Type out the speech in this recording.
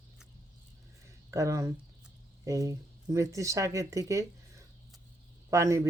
কারণ এই মেথি শাকের থেকে পানি।